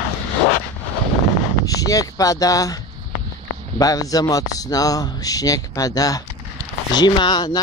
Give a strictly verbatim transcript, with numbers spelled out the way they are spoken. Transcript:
Śnieg pada bardzo mocno, śnieg pada. Zima.